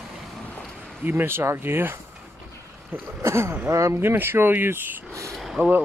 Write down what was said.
You miss that gear. I'm going to show you a little.